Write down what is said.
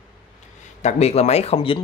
Đặc biệt là máy không dính.